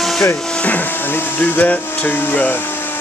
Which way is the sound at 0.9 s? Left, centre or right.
Left.